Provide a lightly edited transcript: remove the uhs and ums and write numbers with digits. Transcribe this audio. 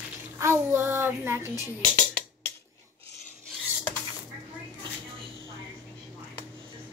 I love mac and cheese.